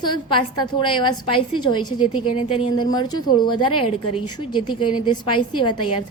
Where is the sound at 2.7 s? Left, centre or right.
Centre.